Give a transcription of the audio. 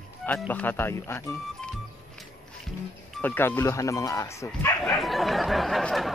At baka tayo ay pagkaguluhan ng mga aso.